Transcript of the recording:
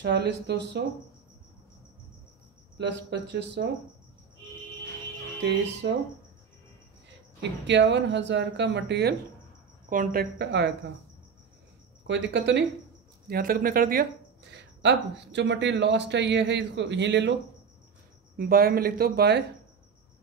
46,200 plus 2500, 2300, 51,000 का material contract पे आया था। कोई दिक्कत तो नहीं, यहाँ तक हमने कर दिया। अब जो मटेरियल लॉस्ट है ये है, इसको यहीं ले लो, बाय में लिख दो बाय।